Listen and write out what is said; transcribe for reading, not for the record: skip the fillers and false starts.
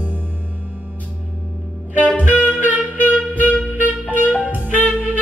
(no speech)